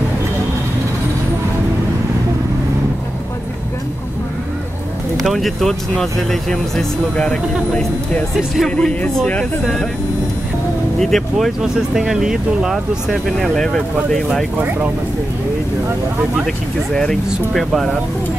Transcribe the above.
Então, de todos, nós elegemos esse lugar aqui para ter essa experiência. Muito louca, sério. E depois vocês têm ali do lado o 7-Eleven, podem ir lá e comprar uma cerveja ou a bebida que quiserem, super barato.